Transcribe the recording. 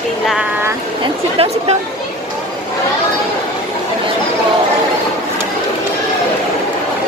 Pila. And sit down, sit down.